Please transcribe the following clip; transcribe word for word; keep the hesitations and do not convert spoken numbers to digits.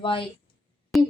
Y.